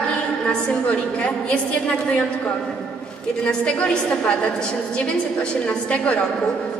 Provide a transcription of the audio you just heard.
Na symbolikę jest jednak wyjątkowy. 11 listopada 1918 roku.